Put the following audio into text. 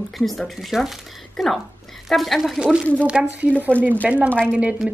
Knistertücher. Genau. Da habe ich einfach hier unten so ganz viele von den Bändern reingenäht mit